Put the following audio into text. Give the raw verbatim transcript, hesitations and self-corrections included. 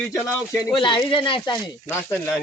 ચલાવો છે? કોઈ લાવી છે નાસ્તાની? નાસ્તાની લારી.